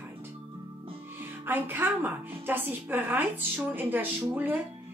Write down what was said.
Ein Karma, das sich bereits schon in der Schule